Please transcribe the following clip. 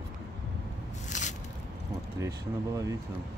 Вот трещина была, видите,